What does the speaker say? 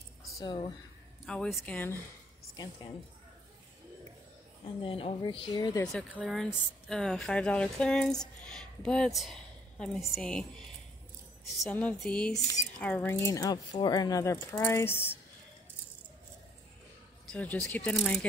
So always scan, scan, scan. And then over here, there's a clearance, $5 clearance. But let me see. Some of these are ringing up for another price. So just keep that in mind.